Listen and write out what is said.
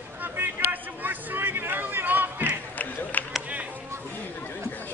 Be aggressive. We're swinging early and often. What are you even doing here?